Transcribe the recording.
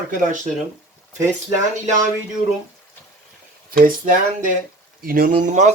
Arkadaşlarım, fesleğen ilave ediyorum. Fesleğen de inanılmaz.